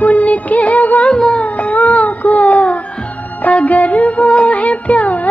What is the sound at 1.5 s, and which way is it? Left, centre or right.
Music, left.